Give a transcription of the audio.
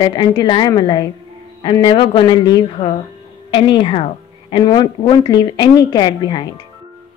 That until I am alive, I'm never gonna leave her anyhow and won't leave any cat behind.